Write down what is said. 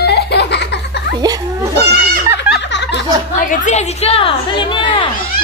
Hai cái gì gì chưa? Đây nè.